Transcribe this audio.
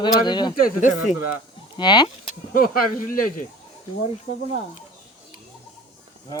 হ্যাঁ। ওয়ারিশ করবো না।